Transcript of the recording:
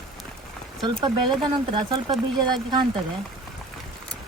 ಸ್ವಲ್ಪ ಬೆಳೆದ ನಂತರ ಸ್ವಲ್ಪ ಬೀಜದಾಗಿ ಕಾಣ್ತದೆ.